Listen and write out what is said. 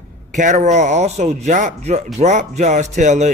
Catterall also dropped Josh Taylor.